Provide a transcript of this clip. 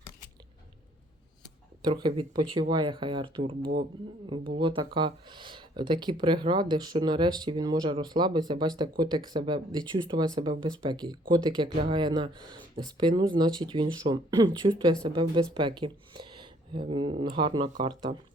Трохи відпочиває хай Артур, бо було такі преграды, що нарешті він може розслабитися. Бачите, котик себе і чувствує себе в безпеці. Котик, як лягає на спину, значить, він що? Чувствує себе в безпеці. Гарна карта.